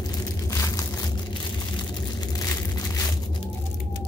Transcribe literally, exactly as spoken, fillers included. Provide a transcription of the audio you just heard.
(no speech)